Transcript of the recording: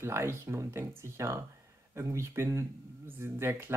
Vergleichen und denkt sich ja, irgendwie ich bin sehr klein.